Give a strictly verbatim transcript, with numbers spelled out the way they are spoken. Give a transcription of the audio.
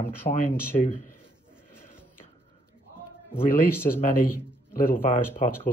I'm trying to release as many little virus particles.